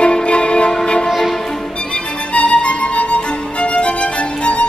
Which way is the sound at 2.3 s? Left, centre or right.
Left.